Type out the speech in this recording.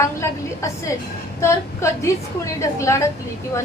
लागली असेल तर कधीच कुणी ढकलाढकली किंवा.